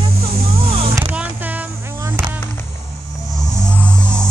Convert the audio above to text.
I want them. I want them.